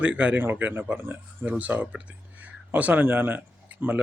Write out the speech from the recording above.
കാര്യങ്ങളൊക്കെ എന്നെ പറഞ്ഞ് നിരുത്സാഹപ്പെടുത്തി. അവസാനം ഞാൻ.